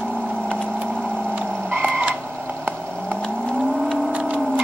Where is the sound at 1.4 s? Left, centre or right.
Right.